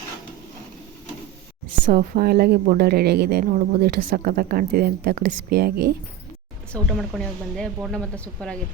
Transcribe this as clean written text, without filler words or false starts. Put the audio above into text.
So ಫೈನಲಾಗಿ bonda ರೆಡಿಯಾಗಿದೆ. ನೋಡ್ಬೋದು ಎಷ್ಟು ಸಖತ್ತಾಗಿ ಕಾಣ್ತಿದೆ ಅಂತ ಕ್ರಿಸ್ಪಿಯಾಗಿ. ಸೊ ಊಟ ಮಾಡ್ಕೊಂಡು ಇವಾಗ ಬಂದೆ. ಬೋಂಡ ಮಾತ್ರ ಸೂಪರಾಗಿತ್ತು.